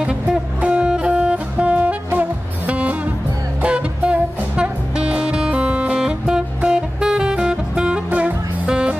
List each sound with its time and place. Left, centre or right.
0.0 s music: centre
8.1 s music: right
8.6 s music: centre